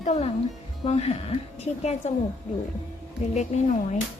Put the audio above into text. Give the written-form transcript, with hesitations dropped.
กำลังมองหาที่แก้จมูกอยู่เล็กๆน้อยๆ